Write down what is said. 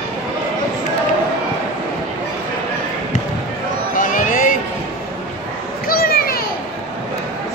Come on, Eddie. Come on, Eddie.